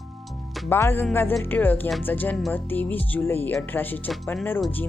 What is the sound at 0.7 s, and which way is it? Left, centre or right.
Speech, centre.